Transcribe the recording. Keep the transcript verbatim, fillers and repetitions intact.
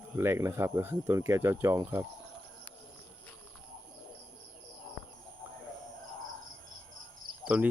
แรกนะครับก็คือต้นแก้วเจ้าจอมครับ ต้นที่